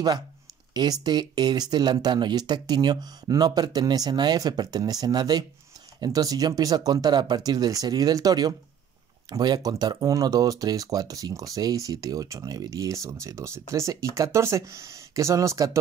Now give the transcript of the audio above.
Este lantano y este actinio no pertenecen a F, pertenecen a D. Entonces, si yo empiezo a contar a partir del cerio y del torio, voy a contar 1, 2, 3, 4, 5, 6, 7, 8, 9, 10, 11, 12, 13 y 14, que son los